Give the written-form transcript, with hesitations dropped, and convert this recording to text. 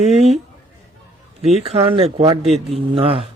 လေးခါနဲ့ဂွားတစ်ဒီ5။